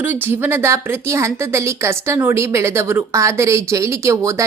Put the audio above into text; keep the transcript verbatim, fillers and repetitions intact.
ಜೀವನದ ಪ್ರತಿ ಹಂತದಲ್ಲಿ ಕಷ್ಟ ನೋಡಿ ಬೆಳೆದವರು. ಆದರೆ ಜೈಲಿಗೆ ಹೋದ.